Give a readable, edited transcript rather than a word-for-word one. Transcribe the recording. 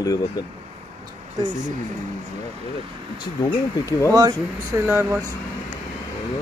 Oluyor bakın. Keseli bildiğiniz ya. Evet. İçi dolu mu peki, var mı? Var, bir şeyler var.